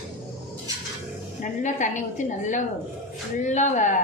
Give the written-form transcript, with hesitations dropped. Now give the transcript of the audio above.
நல்லா தண்ணி ஊற்றி நல்லா ஃபுல்லாக.